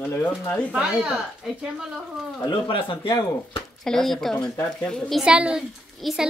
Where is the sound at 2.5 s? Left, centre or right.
Left.